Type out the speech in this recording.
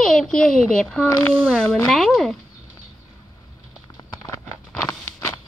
Em kia thì đẹp hơn nhưng mà mình bán rồi.